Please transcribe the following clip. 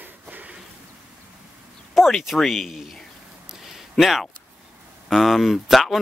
43. Now, that one